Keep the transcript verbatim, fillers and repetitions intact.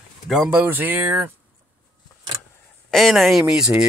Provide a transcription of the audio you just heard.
Gumbo's here. And Amy's here.